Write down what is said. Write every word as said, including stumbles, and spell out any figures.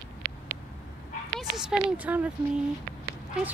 Thanks for spending time with me. Thanks.